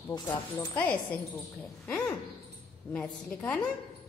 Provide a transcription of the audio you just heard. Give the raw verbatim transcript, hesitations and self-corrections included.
Book आप लोग का ऐसे ही बुक है। हाँ, मैथ्स लिखा है ना।